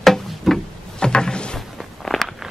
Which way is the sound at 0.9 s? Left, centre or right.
Centre.